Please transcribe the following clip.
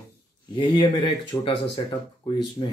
यही है मेरा एक छोटा सा सेटअप, कोई इसमें।